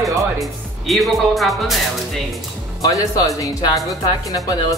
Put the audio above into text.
maiores. E vou colocar a panela, gente. Olha só, gente, a água tá aqui na panela.